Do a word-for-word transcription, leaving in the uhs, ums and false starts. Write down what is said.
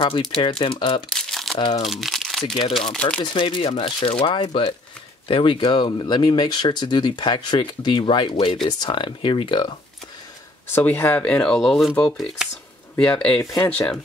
Probably paired them up um, together on purpose, maybe. I'm not sure why, but there we go. Let me make sure to do the pack trick the right way this time. Here we go. So we have an Alolan Vulpix. We have a Pancham.